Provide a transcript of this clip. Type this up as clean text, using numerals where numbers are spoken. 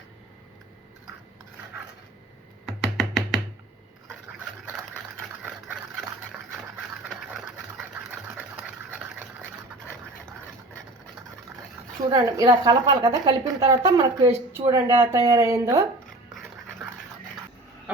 చూడండి, ఇలా కలపాలి కదా. కలిపిన తర్వాత మనకు పేస్ట్ చూడండి ఎలా తయారైందో.